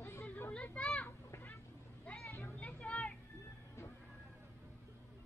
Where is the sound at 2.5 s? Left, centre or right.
Left.